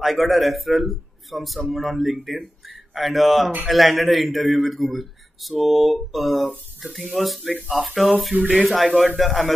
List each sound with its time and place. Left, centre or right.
0.0 s a man's voice: centre
8.3 s speech: right
8.6 s a man's voice: centre